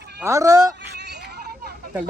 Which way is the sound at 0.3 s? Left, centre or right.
Centre.